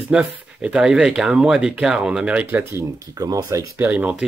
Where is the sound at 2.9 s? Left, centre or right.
Right.